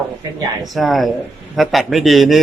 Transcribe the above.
เส้นใหญ่ ใช่ ถ้าตัดไม่ดีนี่